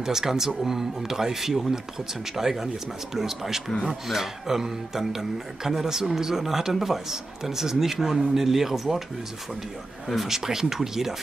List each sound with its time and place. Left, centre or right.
0.0 s speech: centre
10.2 s speech: centre